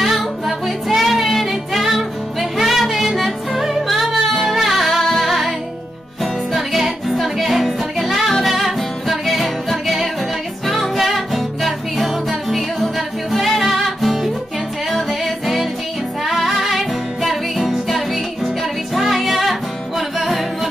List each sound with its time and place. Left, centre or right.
0.0 s music: centre
6.5 s music: centre